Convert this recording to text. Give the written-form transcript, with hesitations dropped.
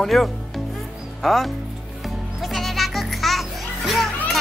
आउने हो? हँ? पैसा लिएर आएको।